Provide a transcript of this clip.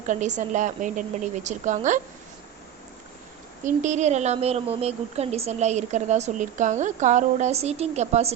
கண்டிஷனில் மெயின்டைன் பண்ணி வச்சுருக்காங்க. இன்டீரியர் எல்லாமே ரொம்பவுமே குட் கண்டிஷனில் இருக்கிறதா சொல்லியிருக்காங்க. காரோட சீட்டிங் கெப்பாசிட்டி.